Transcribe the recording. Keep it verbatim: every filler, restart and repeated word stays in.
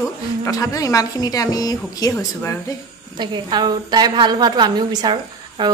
তথাপিও ইমানখিনিতে আমি সুখীয়ে হৈছোঁ বাৰু দেই। তাকে, আৰু তাই ভাল হোৱাটো আমিও বিচাৰোঁ। আৰু।